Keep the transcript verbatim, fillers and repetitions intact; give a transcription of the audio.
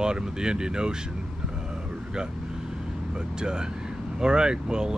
Bottom of the Indian Ocean. Uh, we've got, but uh, all right, well.